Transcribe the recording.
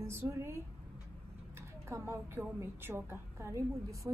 Nzuri kama ukiwa umechoka. Karibu jifunze.